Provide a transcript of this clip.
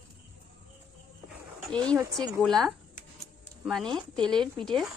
এই হচ্ছে গোলা, মানে তেলের পিঠে।